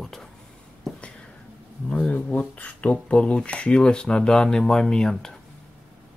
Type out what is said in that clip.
Ну и вот что получилось на данный момент.